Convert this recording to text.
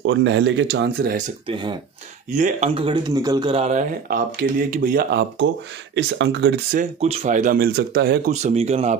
और नहले के चांस रह सकते हैं। ये अंकगणित निकल कर आ रहा है आपके लिए कि भैया आपको इस अंकगणित से कुछ फ़ायदा मिल सकता है, कुछ समीकरण।